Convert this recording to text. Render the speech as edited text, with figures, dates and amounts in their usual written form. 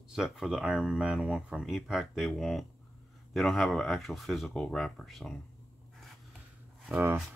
Except for the Iron Man one from ePack, they don't have an actual physical wrapper. So.